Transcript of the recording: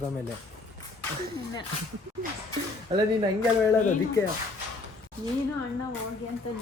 ಆಮೇಲೆ. ಅಲ್ಲ, ನೀನು ಹಂಗೆ ಅಲ್ವಾ ಹೇಳೋದು ಅದಕ್ಕೆ. ನೀನು ಅಣ್ಣ ಹೋಗಿ ಅಂತ.